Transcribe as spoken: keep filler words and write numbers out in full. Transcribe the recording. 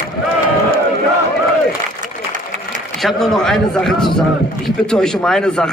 Ich habe nur noch eine Sache zu sagen. Ich bitte euch um eine Sache.